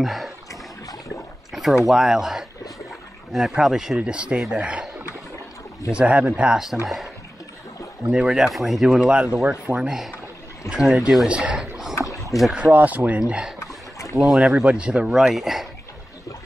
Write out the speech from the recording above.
For a while, and I probably should have just stayed there because I haven't passed them, and they were definitely doing a lot of the work for me. What I'm trying to do is, there's a crosswind blowing everybody to the right.